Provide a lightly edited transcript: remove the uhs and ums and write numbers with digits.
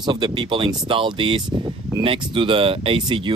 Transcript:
Of the people install this next to the AC.